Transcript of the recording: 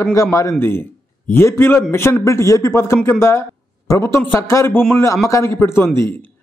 మారింది. ఏపీలో machine built AP పథకం కింద ప్రభుత్వం సర్కారీ భూముల్ని అమ్మకానికి పెడుతోంది.